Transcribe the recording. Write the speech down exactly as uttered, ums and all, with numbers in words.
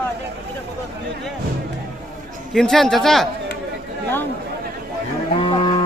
কিনছেন চাচা?